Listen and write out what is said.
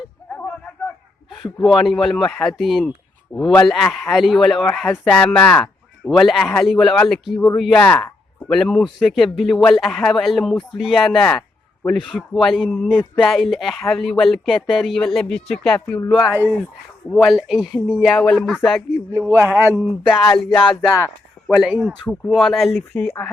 শুক্রানি ওয়াল মুহাতিন ওয়াল আহালি ওয়াল হাসামা ওয়াল আহালি ওয়াল Kibria ওয়াল মুসকাবিল ওয়াল আহাব আল মুসলিয়ানা والشكوى النساء الأحبل والكتري والبشكا في الوعز والإهنية والمساكب وهند اليازا والإن شكوان اللي في.